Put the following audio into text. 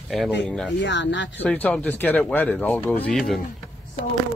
Aniline natural. Yeah, natural. So you tell them just get it wet, it all goes even. So.